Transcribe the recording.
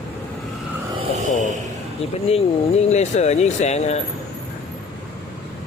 โอ้โห นี่เป็นยิงเลเซอร์ยิงแสงนะฮะ